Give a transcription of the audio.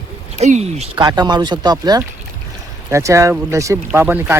ऐ, काटा मारू शकतो आपल्या याच्या नशीब बाबांनी.